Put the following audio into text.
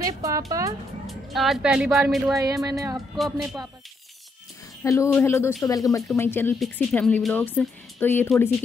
मेरे पापा आज पहली बार मिलवाए हैं मैंने आपको अपने पापा। हेलो हेलो दोस्तों, welcome back to my channel Pixie family vlogs. तो ये थोड़ी सी।